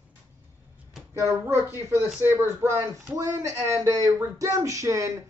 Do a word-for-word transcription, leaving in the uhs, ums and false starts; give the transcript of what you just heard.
Got a rookie for the Sabres, Brian Flynn, and a redemption